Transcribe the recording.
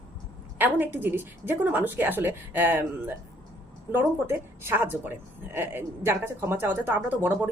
এমন একটি জিনিস যে কোনো মানুষকে আসলে নরম করতে সাহায্য করে, যার কাছে ক্ষমা চাওয়া যায়। তো আমরা তো বড় বড়।